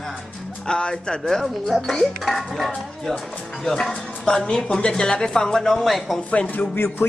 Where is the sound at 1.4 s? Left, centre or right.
Centre.